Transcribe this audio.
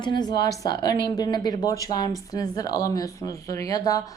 Varsa, örneğin birine bir borç vermişsinizdir, alamıyorsunuzdur ya da